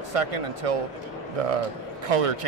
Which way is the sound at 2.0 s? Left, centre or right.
Right.